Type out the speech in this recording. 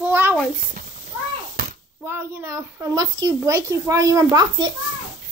4 hours. What? Well, you know, unless you break it while you unbox it.